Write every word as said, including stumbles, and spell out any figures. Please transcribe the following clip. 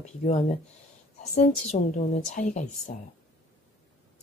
비교하면 사 센티미터 정도는 차이가 있어요.